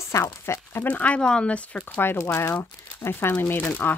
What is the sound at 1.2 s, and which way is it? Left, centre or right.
Speech, centre.